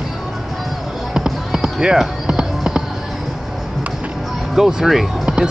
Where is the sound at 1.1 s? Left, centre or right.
Centre.